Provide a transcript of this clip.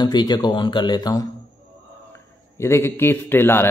Feature को on कर लेता हूँ। ये देखिए कीप स्टिल आ रहा है।